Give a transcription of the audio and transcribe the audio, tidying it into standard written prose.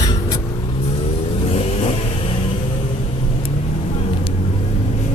(no speech)